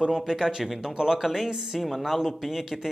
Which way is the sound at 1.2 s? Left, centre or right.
Centre.